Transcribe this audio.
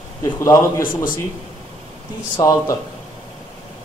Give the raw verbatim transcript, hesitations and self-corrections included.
कि खुदावंद यसू मसीह तीस साल तक।